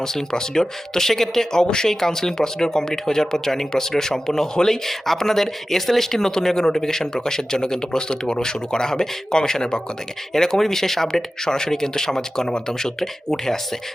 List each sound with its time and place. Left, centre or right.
0.0 s speech: centre